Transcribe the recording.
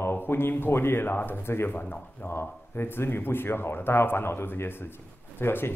婚姻破裂啦等这些烦恼啊，所以子女不学好了，大家烦恼都这些事情，这叫现。